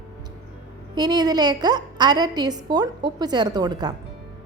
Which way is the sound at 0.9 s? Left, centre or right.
Centre.